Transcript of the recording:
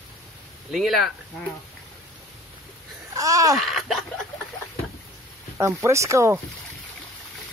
Lingila. Ah! Ang presko.